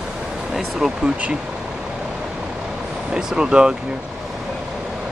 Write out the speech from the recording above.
Nice little poochie. Nice little dog here.